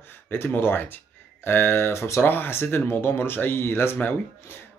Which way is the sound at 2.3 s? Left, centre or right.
Left.